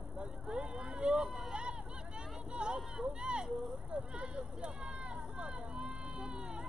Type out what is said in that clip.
Let's go, Pia. Let's go, Pia. Let's go, Pia. Come on now.